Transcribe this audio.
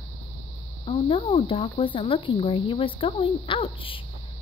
Oh no, Dog wasn't looking where he was going. Ouch!